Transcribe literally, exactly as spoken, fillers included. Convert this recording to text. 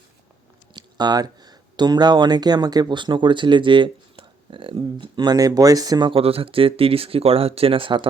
আর তোমরা অনেকে আমাকে প্রশ্ন করেছিলে যে মানে বয়স সীমা কত থাকছে, তিরিশ কি করা হচ্ছে না সাতাশ।